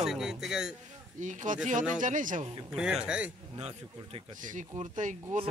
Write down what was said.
ई कथी होतै जानै छौ? पेट है। ना सिकुड़तै कते। सिकुड़तै गोल।